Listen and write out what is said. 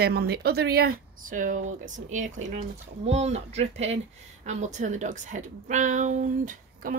Same on the other ear, so we'll get some ear cleaner on the cotton wool, not dripping, and we'll turn the dog's head round. Come on.